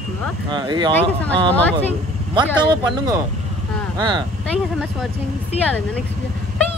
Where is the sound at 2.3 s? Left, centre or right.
Centre.